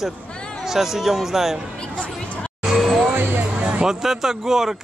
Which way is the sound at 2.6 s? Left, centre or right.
Centre.